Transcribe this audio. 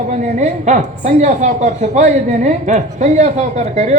ಬಂದೀನಿ. ಸಂಗ್ಯಾ ಸಾವುಕಾರ ಸಿಪಾಯಿ ಇದ್ದೀನಿ. ಸಂಗ್ಯಾ ಸಾವುಕಾರ ಕರಿ.